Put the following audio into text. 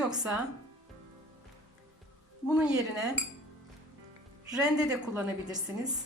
Yoksa bunun yerine rende de kullanabilirsiniz.